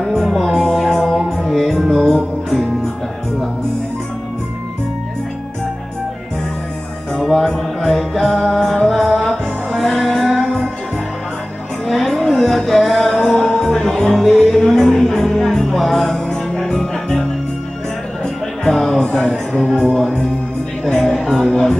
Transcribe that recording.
มองเห็นนกบินกลับหลัง ตะวันไกลจะลับแล้ว เห็นเรือแจวอยู่ริม ฝั่ง เฝ้าแต่ครวญแต่ครวญ